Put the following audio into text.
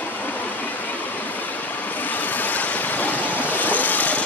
(no speech)